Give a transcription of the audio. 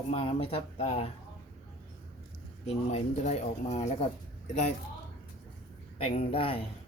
อกมาไม่ทับตา กิ่งใหม่มันจะได้ออกมาแล้วก็จะได้ แต่งได้